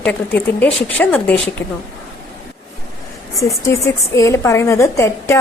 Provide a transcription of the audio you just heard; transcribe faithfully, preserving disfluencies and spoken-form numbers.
കുറ്റകൃത്യത്തിന്റെ ശിക്ഷ നിർദ്ദേശിക്കുന്നു. Sixty six എയിൽ പറയുന്നത് തെറ്റാ.